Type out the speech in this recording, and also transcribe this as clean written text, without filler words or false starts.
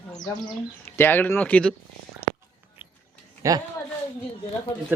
તે આગળ ન કીધું. હે.